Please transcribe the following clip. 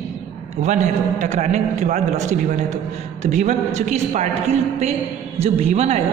1 है तो टकराने के बाद वेलोसिटी v1 है तो v1 चूँकि इस पार्टिकल पे जो v1 आएगा।